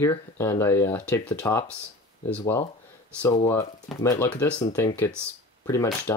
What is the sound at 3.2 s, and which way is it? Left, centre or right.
Speech, left.